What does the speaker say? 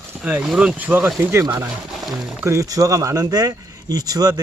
예, 이런 주화가 굉장히 많아요. 예, 그리고 주화가 많은데 이 주화들.